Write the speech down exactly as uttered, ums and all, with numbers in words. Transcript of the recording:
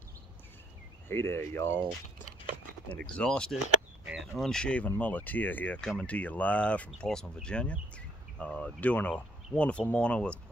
Hey there, y'all. An exhausted and unshaven muleteer here coming to you live from Portsmouth, Virginia. Uh, doing a wonderful morning with